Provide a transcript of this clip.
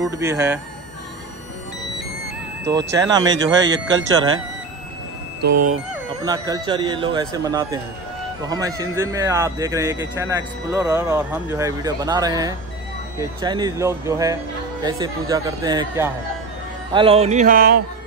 Fruit भी है। तो चाइना में जो है ये कल्चर है, तो अपना कल्चर ये लोग ऐसे मनाते हैं। तो हम शेंजन में आप देख रहे हैं कि चाइना एक्सप्लोरर, और हम जो है वीडियो बना रहे हैं कि चाइनीज़ लोग जो है कैसे पूजा करते हैं, क्या है। हेलो नी हाओ।